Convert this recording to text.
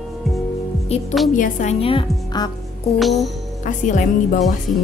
Itu biasanya aku kasih lem di bawah sini.